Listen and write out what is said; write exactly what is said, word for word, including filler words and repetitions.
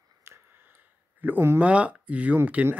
الأمة يمكن.